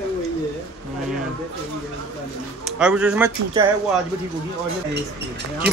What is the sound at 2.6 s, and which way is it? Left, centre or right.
Speech, centre.